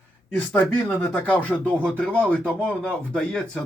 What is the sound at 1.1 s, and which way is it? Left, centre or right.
A man's voice, left.